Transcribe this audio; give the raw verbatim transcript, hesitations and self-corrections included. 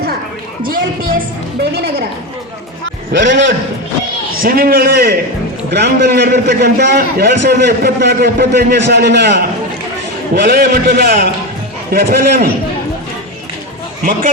G L P S Devinagara. Very good. ಸೀನಿಂಗಳಿ ಗ್ರಾಮದಲ್ಲಿ ನಡೆದಿರ್ತಕ್ಕಂಥ ಎರಡ್ ಸಾವಿರದ ಇಪ್ಪತ್ನಾಲ್ಕು ಇಪ್ಪತ್ತೈದನೇ ಸಾಲಿನ ವಲಯ ಮಟ್ಟದ F L M ಮಕ್ಕಳ.